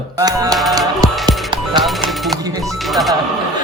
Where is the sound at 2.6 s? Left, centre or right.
Centre.